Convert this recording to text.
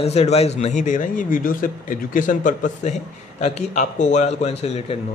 Advice नहीं दे रहे हैं, ये वीडियो सिर्फ एजुकेशन पर्पज से है ताकि आपको ओवरऑल कॉइन से रिलेटेड।